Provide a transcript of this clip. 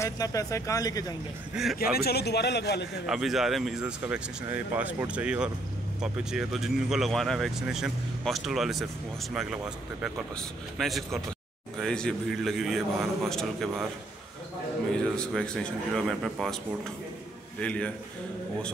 इतना पैसा है कहाँ लेके जाएंगे? कहने चलो दोबारा लगवा लेते हैं। अभी जा रहे हैं मीजल्स का वैक्सीनेशन है, ये पासपोर्ट चाहिए और कॉपी चाहिए, तो जिनको लगवाना है वैक्सीनेशन हॉस्टल वाले सिर्फ हॉस्टल में आके लगवा सकते हैं। Back corpus 96 corpus. Guys ये भीड़ लगी हुई है बाहर, हॉस्टल के बाहर मीजल्स वैक्सीनेशन के लिए। मैं अपना पासपोर्ट ले लिया है वो।